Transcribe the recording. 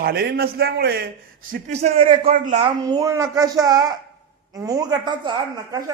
झालेली नसल्यामुळे सीपी सर्वे रेकॉर्डला मूळ नकाशा, मूळ गटाचा नकाशा.